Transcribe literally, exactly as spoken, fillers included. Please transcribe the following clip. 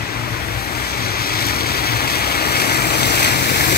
(no speech)